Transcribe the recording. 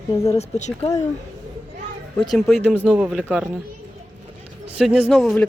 Я зараз почекаю, потім поїдемо знову в лікарню. Сьогодні знову в лікарню.